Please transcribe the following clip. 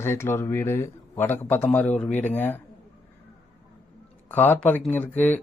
சைட்டில் ஒரு வீடு, வடக்கு பார்த்த மாதிரி ஒரு வீடுங்க. கார் பார்க்கிங் இருக்குது.